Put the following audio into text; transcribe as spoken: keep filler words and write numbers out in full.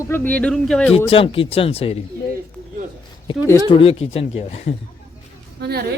પેલો બેડરૂમ કહેવાય એવો. કિચન, કિચન છે એ રહ્યું. એ સ્ટુડિયો કિચન કહેવાય. અને અરે.